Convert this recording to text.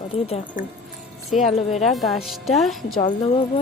পরে দেখো সে অ্যালোভেরা গাছটা জল দেবো।